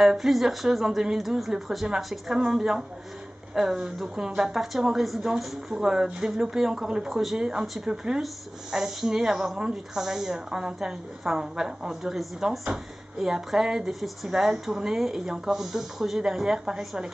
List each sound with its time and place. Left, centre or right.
0.0 s speech: centre
7.6 s speech: centre
7.9 s speech: centre